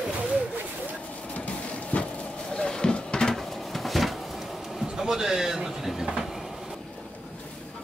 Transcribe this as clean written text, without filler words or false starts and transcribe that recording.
3호제도 진행됩니다.